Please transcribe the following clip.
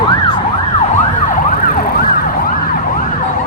(no speech)